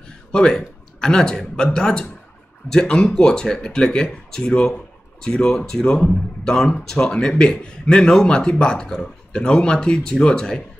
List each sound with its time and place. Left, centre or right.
0.3 s speech: centre